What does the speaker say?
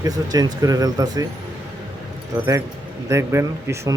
কিছু চেঞ্জ করে ফেলতাছি। তো দেখবেন কি সুন্দর।